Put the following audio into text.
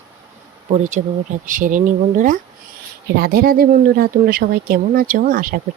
পরিচয় পর্বটাকে সেরে নিই বন্ধুরা। রাধে রাধে বন্ধুরা, তোমরা সবাই কেমন আছো? আশা করছি।